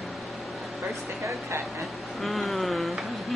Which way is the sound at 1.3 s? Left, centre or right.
Right.